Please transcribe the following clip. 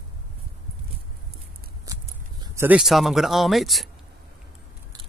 So this time I'm going to arm it.